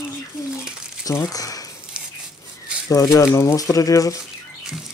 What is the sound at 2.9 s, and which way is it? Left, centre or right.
Speech, left.